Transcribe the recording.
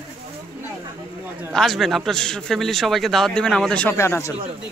আসবেন, আপনার ফ্যামিলির সবাইকে দাওয়াত দিবেন আমাদের শপে আনার জন্য।